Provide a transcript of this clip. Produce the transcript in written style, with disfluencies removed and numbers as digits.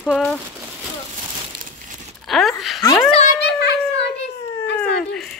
I saw this. I saw this. I saw this.